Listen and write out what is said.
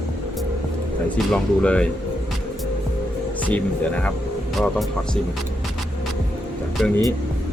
ใส่ซิมลองดูเลย ซิมเดี๋ยวนะครับ ก็ต้องถอดซิม จากเครื่องนี้